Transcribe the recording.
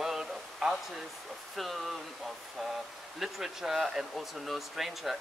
World of artists, of film, of literature, and also no stranger.